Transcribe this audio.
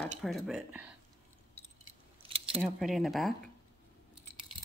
Back part of it. See how pretty in the back?